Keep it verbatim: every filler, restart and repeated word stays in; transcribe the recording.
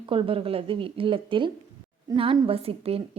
கொள்பவர்களது இல்லத்தில் நான் வசிப்பேன்.